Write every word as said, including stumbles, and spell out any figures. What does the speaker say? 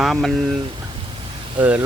น้ำมัน เอ่อ